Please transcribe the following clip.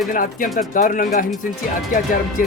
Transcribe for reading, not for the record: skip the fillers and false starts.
అత్యంత దారుణంగా హింసించి అత్యాచారం.